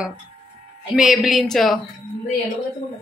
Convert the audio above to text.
मेबलिनचं.